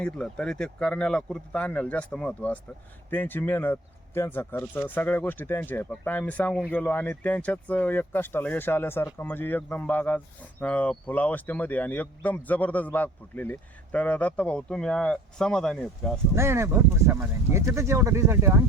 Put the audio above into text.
सांगितलं तरी ते करण्याला, कृतीत आणण्याला जास्त महत्त्व असतं. त्यांची मेहनत, त्यांचा खर्च, सगळ्या गोष्टी त्यांच्या आहे. फक्त आम्ही सांगून गेलो आणि त्यांच्याच एक कष्टाला यश आल्यासारखं, म्हणजे एकदम बाग आज फुलावस्थेमध्ये आणि एकदम जबरदस्त बाग फुटलेली. तर दत्ताभाऊ, तुम्ही समाधानी आहेत का असं? नाही नाही, भरपूर समाधान. याच्यातच एवढा रिझल्ट आहे.